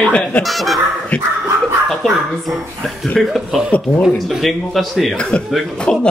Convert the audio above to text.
例えむずい。どういうこと？ちょっと言語化してや。どういうこと？